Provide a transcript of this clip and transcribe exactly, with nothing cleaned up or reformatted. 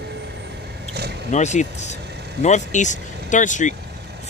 Northeast, Northeast third Street.